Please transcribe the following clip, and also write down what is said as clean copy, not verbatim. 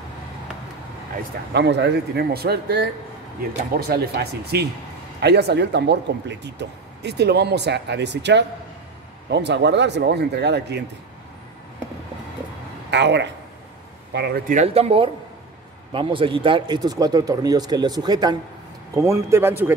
Ahí está. Vamos a ver si tenemos suerte y el tambor sale fácil. Sí, ahí ya salió el tambor completito. Este lo vamos a desechar, lo vamos a guardar, se lo vamos a entregar al cliente. Ahora, para retirar el tambor, vamos a quitar estos cuatro tornillos que le sujetan. Comúnmente van sujetando.